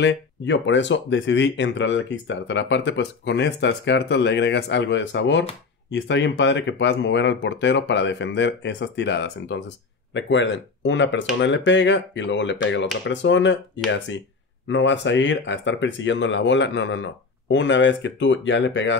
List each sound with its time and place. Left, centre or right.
0.0 s speech: left